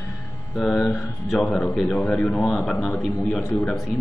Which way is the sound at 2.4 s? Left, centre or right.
Centre.